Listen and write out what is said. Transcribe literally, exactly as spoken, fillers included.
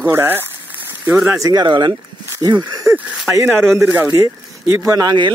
கூட இவர் தான் சிங்காரவேலன். ஐயனார் வந்திருக்கா. அப்படி இப்போ நாங்கள்.